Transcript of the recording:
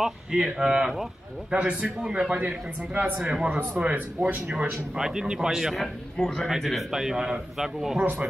И даже секундная потеря концентрации может стоить очень и очень дорого. Один не поехал. Мы уже видели стоит, заглох. Прошлый.